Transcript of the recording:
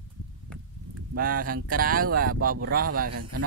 បាទខាងក្រៅបាទបោះបរោះបាទខាងក្នុង។